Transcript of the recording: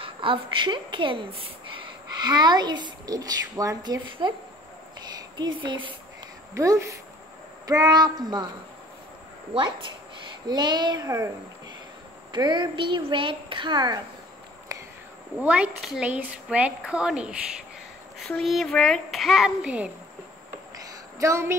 Of chickens. How is each one different? This is Buff Brahma, White Leghorn, Derby Red Carb, White Lace Red Cornish, Flever Campin, Domi.